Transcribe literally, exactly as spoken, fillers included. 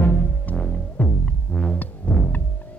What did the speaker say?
(no speech)